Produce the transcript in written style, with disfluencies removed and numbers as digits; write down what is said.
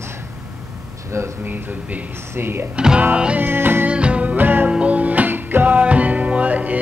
To those means would be, see, I've been a rebel regarding what